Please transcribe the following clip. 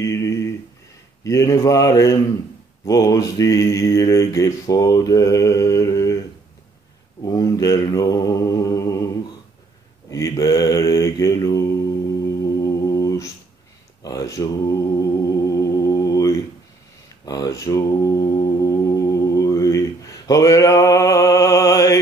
יענע ווארעם וואס דיר געפאדערט און דערנאך איבערגעלאזט אזוי, אזוי, אבער.